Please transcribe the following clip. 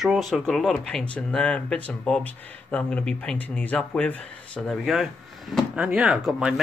Drawer, so I've got a lot of paints in there, bits and bobs that I'm going to be painting these up with. So there we go. And yeah, I've got my